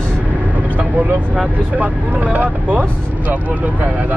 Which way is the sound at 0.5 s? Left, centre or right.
Right.